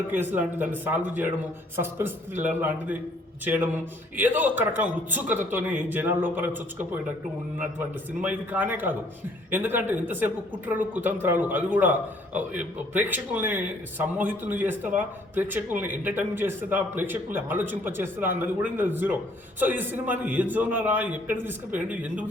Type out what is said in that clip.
Case లాంటి దాన్ని solve చేయడము, సస్పెన్స్ థ్రిల్లర్ లాంటిది చేయడము, ఏదో ఒక రకం ఉత్సుకతతోని జనాల లోపల చొచ్చుకుపోయేటట్టు ఉన్నటువంటి సినిమా ఇది కానే కాదు. ఎందుకంటే ఎంతసేపు కుట్రలు కుతంత్రాలు అవి కూడా ప్రేక్షకుల్ని సమ్మోహితుల్ని చేస్తావా, ప్రేక్షకుల్ని ఎంటర్టైన్ చేస్తుందా, ప్రేక్షకుల్ని ఆలోచింప చేస్తుందా అన్నది కూడా ఇంకా జీరో. సో ఈ సినిమాని ఏ జోనరా, ఎక్కడ తీసుకుపోయాడు, ఎందుకు?